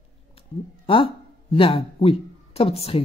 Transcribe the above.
آه نعم، oui، حتى بالتسخين.